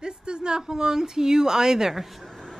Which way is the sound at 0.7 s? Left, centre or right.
Right.